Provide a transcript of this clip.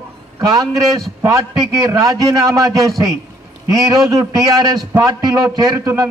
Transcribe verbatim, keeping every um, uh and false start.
కాంగ్రెస్ పార్టీకి రాజీనామా చేసి ఈరోజు టీఆర్ఎస్ పార్టీలో చేరుతున్న.